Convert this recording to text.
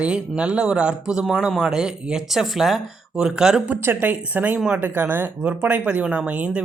நல்ல ஒரு அற்புதமான மாடு HFல ஒரு கருப்பு சட்டை சினை மாட்டுக்கான விற்பனை பதிவு நாம் இந்த.